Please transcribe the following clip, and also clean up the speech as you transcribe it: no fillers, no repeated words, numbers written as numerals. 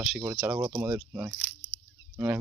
শিকড়ের চারাগুলো তোমাদের মানে।